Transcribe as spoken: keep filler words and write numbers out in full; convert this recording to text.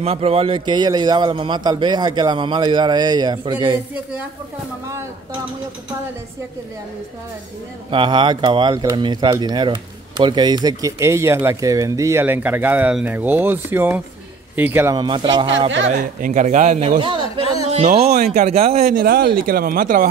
Más probable que ella le ayudaba a la mamá tal vez a que la mamá le ayudara a ella. porque Y que le decía que es porque la mamá estaba muy ocupada, le decía que le administrara el dinero. Ajá, cabal, que le administrara el dinero. Porque dice que ella es la que vendía, la encargada del negocio y que la mamá trabajaba para ella. Encargada del negocio. Encargada, pero no, no, encargada general, y que la mamá trabajaba.